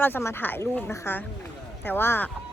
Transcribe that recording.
เราจะมาถ่ายรูปนะคะ แต่ว่า